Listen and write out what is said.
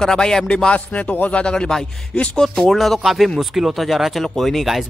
करा भाई, MD mask ने तो बहुत ज्यादा कर लिया भाई, इसको तोड़ना तो काफी मुश्किल होता जा रहा है। चलो कोई नहीं गाइस।